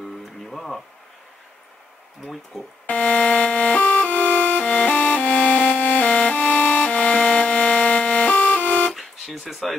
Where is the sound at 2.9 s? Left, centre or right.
Left.